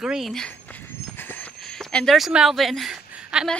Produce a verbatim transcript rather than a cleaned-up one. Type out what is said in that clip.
Green. And there's Melvin. I'm a